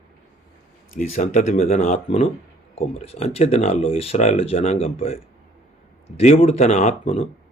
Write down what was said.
నీ సంతతి మీద నా ఆత్మను కుమ్మరిస్తాను. అంచె దినాల్లో ఇశ్రాయేలు జనాంగంపై దేవుడు తన ఆత్మను